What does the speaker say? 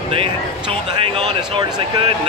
They told to hang on as hard as they could.